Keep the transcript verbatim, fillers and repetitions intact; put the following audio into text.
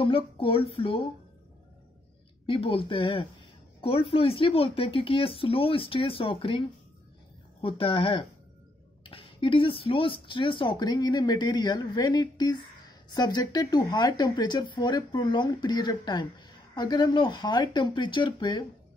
हम लोग cold flow भी बोलते हैं। कोल्ड फ्लो इसलिए बोलते हैं क्योंकि ये slow stress occurring होता है। It is a slow stress occurring in a material when it is subjected to high temperature for a prolonged period of time. अगर हम लोग हाई टेम्परेचर पे।